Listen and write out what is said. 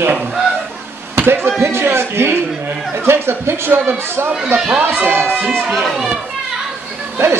Takes a picture of D and takes a picture of himself in the process. That is